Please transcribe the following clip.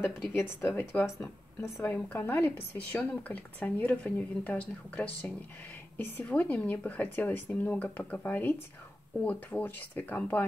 Приветствовать вас на своем канале, посвященном коллекционированию винтажных украшений. И сегодня мне бы хотелось немного поговорить о творчестве компании.